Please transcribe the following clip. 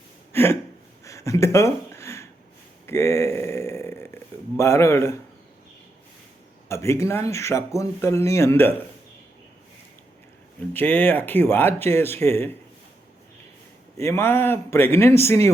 તો કે બારડ, અભિજ્ઞાન શાકુંતલની અંદર જે આખી વાત જે છે એમાં પ્રેગ્નન્સીની.